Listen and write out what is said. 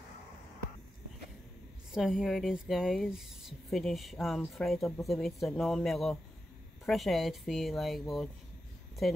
So here it is, guys. Finish fry it up a little bit. So now I'm gonna pressure it for like about 10.